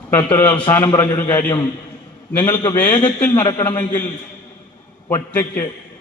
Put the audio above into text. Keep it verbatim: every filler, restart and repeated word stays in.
Doctor അവസാനം പറഞ്ഞൊരു കാര്യം, നിങ്ങൾക്ക് വേഗത്തിൽ നടക്കണമെങ്കിൽ ഒറ്റയ്ക്ക്.